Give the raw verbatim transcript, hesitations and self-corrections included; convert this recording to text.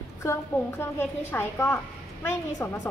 เครื่องปรุงเครื่องเทศที่ใช้ก็ไม่มีส่วนผสม